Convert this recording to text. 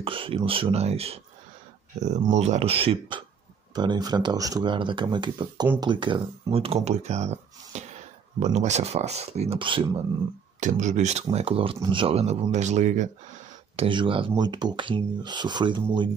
Emocionais, mudar o chip para enfrentar o Stuttgart, que é uma equipa complicada, muito complicada. Não vai ser fácil, e ainda por cima temos visto como é que o Dortmund joga na Bundesliga, tem jogado muito pouquinho, sofrido muito.